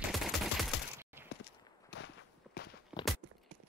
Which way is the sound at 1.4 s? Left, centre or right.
Left.